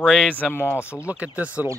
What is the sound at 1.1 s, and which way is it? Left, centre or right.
Speech, centre.